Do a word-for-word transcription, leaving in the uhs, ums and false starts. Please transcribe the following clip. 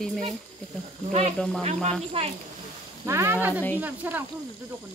में देखो दो दो मामा।